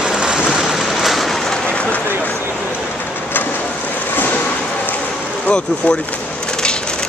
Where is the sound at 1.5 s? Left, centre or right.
Left.